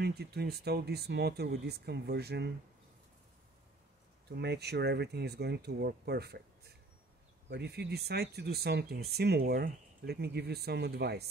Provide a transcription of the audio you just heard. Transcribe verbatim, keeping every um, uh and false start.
To install this motor with this conversion to make sure everything is going to work perfect. But if you decide to do something similar, let me give you some advice.